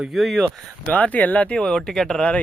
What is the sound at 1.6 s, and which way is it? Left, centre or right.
Speech, centre.